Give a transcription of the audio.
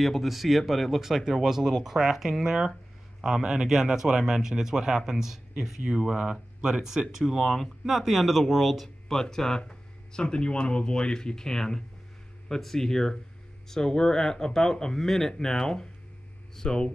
Able to see it, but it looks like there was a little cracking there. And again, that's what I mentioned. It's what happens if you let it sit too long. Not the end of the world, but something you want to avoid if you can. Let's see here. So we're at about a minute now. So